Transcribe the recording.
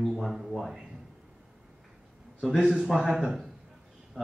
1Y. So this is what happened.